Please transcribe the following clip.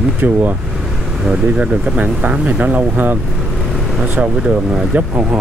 Chùa rồi đi ra đường Cách Mạng 8 thì nó lâu hơn, nó so với đường dốc Âu Hội.